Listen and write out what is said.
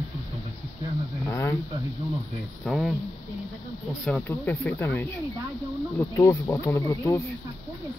Então funciona tudo perfeitamente. Bluetooth, botão do Bluetooth.